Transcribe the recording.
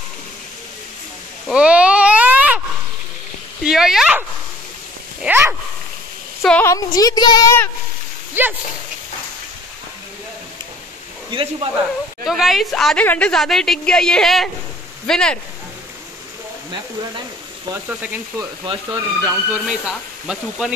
ओ यो यो या, सो हम जीत गए। यस। किधर छुपा था? तो गाइस आधे घंटे ज्यादा ही टिक गया, ये है विनर। मैं पूरा टाइम फर्स्ट और सेकंड फ्लोर, first और ग्राउंड फ्लोर में ही था, बस ऊपर।